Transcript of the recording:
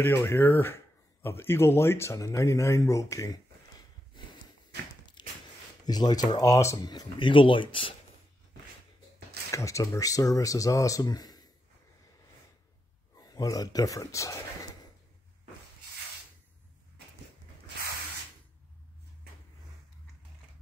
Video here of Eagle Lights on a 99 Road King. These lights are awesome from Eagle Lights. Customer service is awesome. What a difference.